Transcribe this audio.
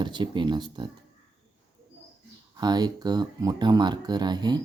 चे पेन असतात. हा एक मोठा मार्कर आहे.